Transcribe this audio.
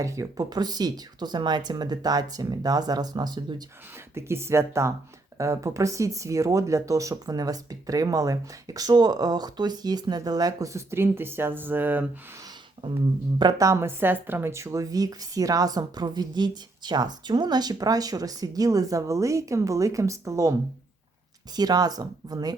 Попросіть, хто займається медитаціями, да, зараз у нас ідуть такі свята. Попросіть свій род для того, щоб вони вас підтримали. Якщо хтось є недалеко, зустріньтеся з братами, сестрами, чоловік, всі разом проведіть час. Чому наші пращури сиділи за великим-великим столом? Всі разом вони.